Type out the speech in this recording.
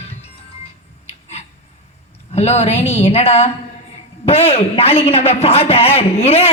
Hello rainy, என்னடா? டேய், நாளைக்கு நம்ம ஃபாதர் இறை.